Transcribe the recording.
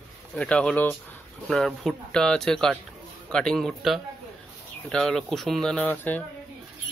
এটা হলো আপনার ভুট্টা আছে, কাটিং ভুট্টা। এটা হলো কুসুমদানা আছে।